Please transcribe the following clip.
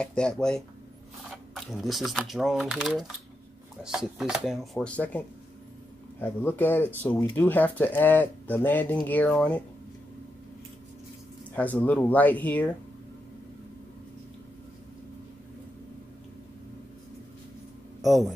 That way. And this is the drone here. Let's sit this down for a second. Have a look at it. So we do have to add the landing gear on it. Has a little light here. Oh,